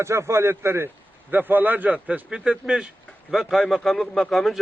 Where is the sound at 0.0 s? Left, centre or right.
Right.